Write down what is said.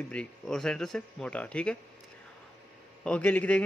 बारीक और सेंटर से मोटा, ठीक है। आगे लिख देंगे।